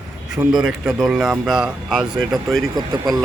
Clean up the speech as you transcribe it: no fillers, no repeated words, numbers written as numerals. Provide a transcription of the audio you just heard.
সুন্দর একটা দোলনা আমরা আজ এটা তৈরি করতে পারলাম।